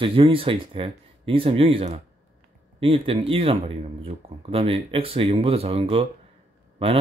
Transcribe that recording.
0 이상일 때, 0 이상이면 0이잖아. 0일 때는 1이란 말이야, 무조건. 그 다음에 x가 0보다 작은 거.